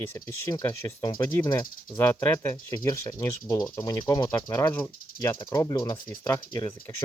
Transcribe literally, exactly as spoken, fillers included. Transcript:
Піщинка, щось тому подібне, затрете ще гірше, ніж було. Тому нікому так не раджу, я так роблю на свій страх і ризик. Якщо